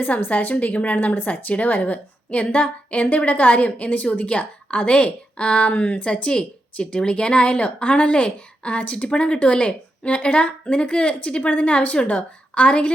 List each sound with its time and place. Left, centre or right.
0.3 s a woman's voice: left